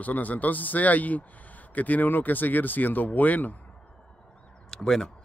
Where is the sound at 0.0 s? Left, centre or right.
Left.